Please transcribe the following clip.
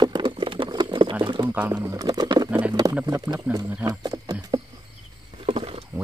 Ở đây có một con nè mọi người, nó đang núp núp núp núp nè mọi người thấy không? Nè.